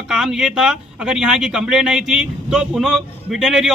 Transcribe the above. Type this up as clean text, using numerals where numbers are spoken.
काम ये था, अगर यहाँ की कंप्लेंट नहीं थी तो उन्होंने वेटरनरी।